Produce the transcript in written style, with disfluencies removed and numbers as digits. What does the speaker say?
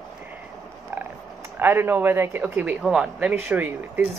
I don't know whether I can... Okay, wait, hold on. Let me show you. This is